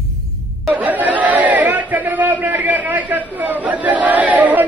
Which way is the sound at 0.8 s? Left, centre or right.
Right.